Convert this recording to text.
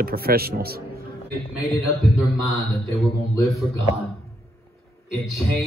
The professionals. It made it up in their mind that they were going to live for God. It changed.